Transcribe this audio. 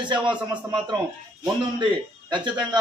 సేవా సంస్థ మాత్రం ముందుంది. ఖచ్చితంగా.